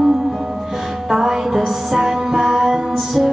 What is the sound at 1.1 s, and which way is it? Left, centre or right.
Music, centre.